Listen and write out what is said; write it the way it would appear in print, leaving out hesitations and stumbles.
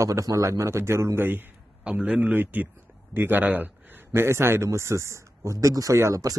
Papa daf ma laaj, ma ne ko jarul ngay am leen looy tiit di ko ragal, mais instant yi dama sës, wax dëgg fa Yàlla, parce.